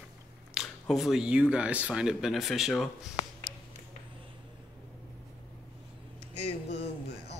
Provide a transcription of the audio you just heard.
Hopefully you guys find it beneficial. Hey, boo boo.